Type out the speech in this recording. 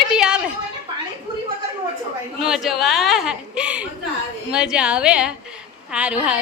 બી આવે. પાણીપુરી વગર નો જવાય. નો જવાય, મજા આવે. સારું સારું.